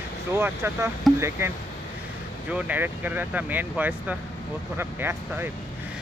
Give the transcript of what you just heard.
Show अच्छा था, लेकिन जो नरेट कर रहा था, मेन वॉइस था, वो थोड़ा व्यस्त था।